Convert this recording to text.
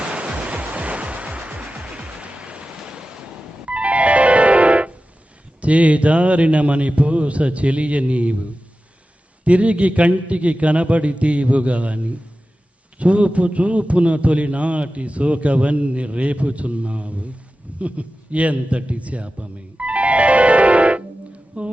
చేజారిన మణిపూస చెలియ నీవు తిరిగి కంటికి కనబడితీవుగాని చూపు చూపున తొలినాటి శోకవన్ని రేపుచున్నావు. ఎంతటి శాపమే.